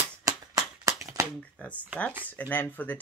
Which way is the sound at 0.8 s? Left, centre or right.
Right.